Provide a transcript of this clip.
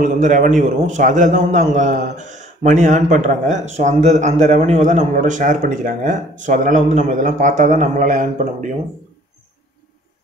வந்து ரெவன்யூ வரும். ஸோ அதில் தான் வந்து அவங்க மணி ஏர்ன் பண்ணுறாங்க. ஸோ அந்த ரெவன்யூவை தான் நம்மளோட ஷேர் பண்ணிக்கிறாங்க. ஸோ அதனால் வந்து நம்ம இதெல்லாம் பார்த்தா தான் நம்மளால் ஏர்ன் பண்ண முடியும்.